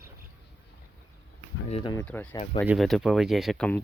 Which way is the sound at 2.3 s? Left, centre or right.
Left.